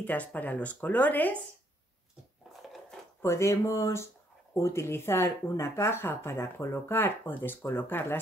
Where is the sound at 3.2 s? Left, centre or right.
Left.